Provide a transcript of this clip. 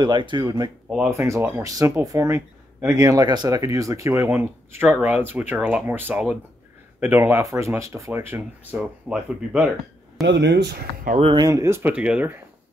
Like to. It would make a lot of things a lot more simple for me. And again, like I said, I could use the QA1 strut rods, which are a lot more solid. They don't allow for as much deflection, so life would be better. In other news, our rear end is put together.